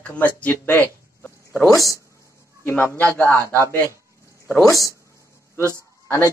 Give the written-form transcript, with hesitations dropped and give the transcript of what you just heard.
Ke masjid, Be. Terus? Imamnya gak ada, Be. Terus? Terus ane.